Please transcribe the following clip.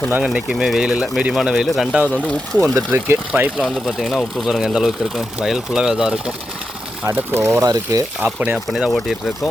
சொன்னாங்க. இன்றைக்குமே வெயில் இல்லை, மீடியமான வெயில். ரெண்டாவது வந்து உப்பு வந்துட்டுருக்கு. பைப்பில் வந்து பார்த்திங்கன்னா உப்பு பாருங்கள் எந்த அளவுக்கு இருக்கும். வயல் ஃபுல்லாகவே தான் இருக்கும். அடுப்பு ஓவராக இருக்குது. ஆஃப் பண்ணி ஆஃப் பண்ணி தான் ஓட்டிகிட்டு இருக்கோம்.